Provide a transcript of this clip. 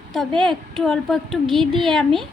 তবে একটু অল্প একটু ঘি দিয়ে আমি।